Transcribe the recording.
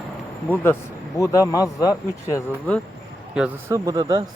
Burada Mazda 3 yazısı. Burada da.